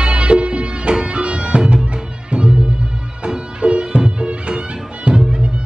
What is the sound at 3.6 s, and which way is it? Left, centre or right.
Music, right.